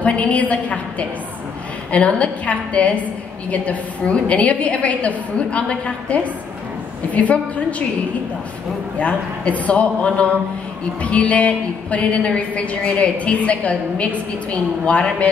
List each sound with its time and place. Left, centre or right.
0.0 s a woman's voice: left
9.0 s a woman's voice: left